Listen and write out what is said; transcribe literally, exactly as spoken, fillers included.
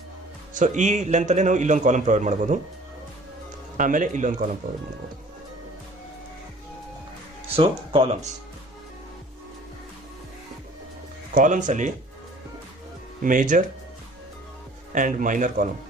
So ಈ ಲೆಂತಲ್ಲೇ ನಾವು ಇಲ್ಲೊಂದು ಕಾಲಮ್ ಪ್ರೊವೈಡ್ ಮಾಡ್ಬೋದು, ಆಮೇಲೆ ಇಲ್ಲೊಂದು ಕಾಲಮ್ ಪ್ರೊವೈಡ್ ಮಾಡ್ಬೋದು. So columns ಕಾಲಮ್ಸಲ್ಲಿ major and minor column.